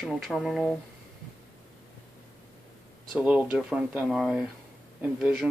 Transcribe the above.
Terminal. It's a little different than I envisioned.